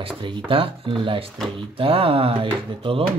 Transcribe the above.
La estrellita es de todo.